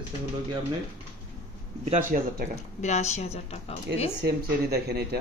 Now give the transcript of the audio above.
হলো গিয়ে আপনার 82,000 টাকা। 82,000 টাকা। এই যে সেম চেনই দেখেন এটা।